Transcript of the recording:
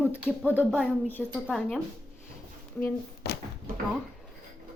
Krótkie, podobają mi się totalnie. Więc no.